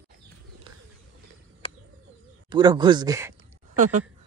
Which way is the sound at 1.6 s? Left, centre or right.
Centre.